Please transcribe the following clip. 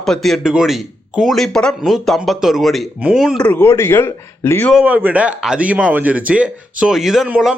48 கோடி, கூலி படம் 151 கோடி. 3 கோடிகள் லியோவை விட அதிகமாக வந்துருச்சு. ஸோ இதன் மூலம்